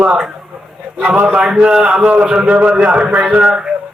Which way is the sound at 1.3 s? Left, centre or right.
Right.